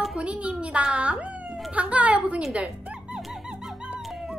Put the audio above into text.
고니니입니다. 반가워요, 보둥님들.